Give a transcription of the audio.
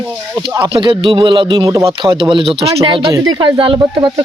তো আপনাকে দুই বেলা দুই মুঠো ভাত খাওয়াইতে বলে যথেষ্ট নাকি? ডাল ভাত যদি খাই, জাল ভাত ভাত।